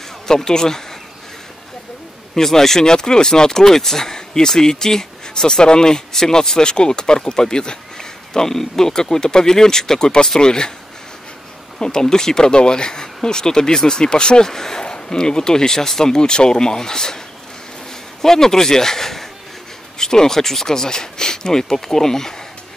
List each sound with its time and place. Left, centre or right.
0.3 s speech: left
2.3 s speech: centre
2.8 s speech: left
11.8 s speech: left
14.4 s speech: centre
18.2 s speech: centre